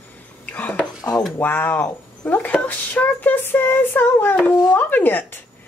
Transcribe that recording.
Oh, wow. Look how sharp this is. Oh, I'm loving it.